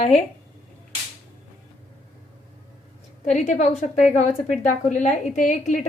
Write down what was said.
आहे. तर इथे पाहू शकता, हे गव्हाचं पीठ दाखवलेलं आहे. इथे 1 लिटर.